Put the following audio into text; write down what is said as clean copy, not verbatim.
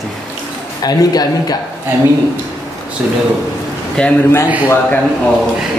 Aaminka, aaminka. Amiin, soo dhawow. Kaamirmaanku waa kan oo.